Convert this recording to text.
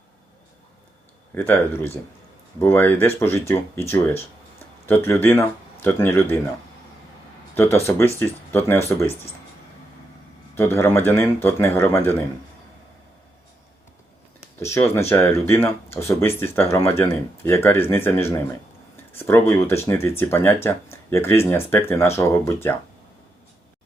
Вітаю, друзі! Буває, йдеш по життю і чуєш: тот людина, тот не людина, тот особистість, тот не особистість, тот громадянин, тот не громадянин. То що означає людина, особистість та громадянин і яка різниця між ними? Спробую уточнити ці поняття як різні аспекти нашого буття.